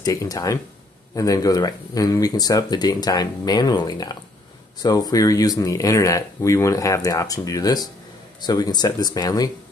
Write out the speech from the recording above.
Date and time, and then go to the right. And we can set up the date and time manually now. So if we were using the internet, we wouldn't have the option to do this. So we can set this manually.